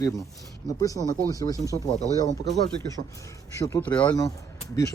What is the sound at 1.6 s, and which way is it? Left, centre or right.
Speech, centre.